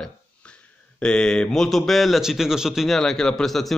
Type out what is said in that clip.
Molto bella, ci tengo a sottolineare anche la prestazione.